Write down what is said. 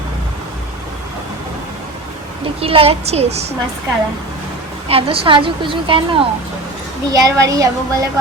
এটা কি লাগাচ্ছিস? মাস্কারা। এত সাজুগুজু কেন? দিয়ার বাড়ি যাবো বলে।